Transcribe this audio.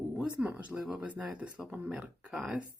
Можливо, ви знаєте слово מרכז.